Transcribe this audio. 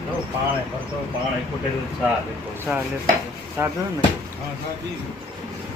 પાણી ભરતો, પાણી ખૂટેલું, ચા લેતો. ચા લેતો, ચા પીવો ને? હા, ચા પી.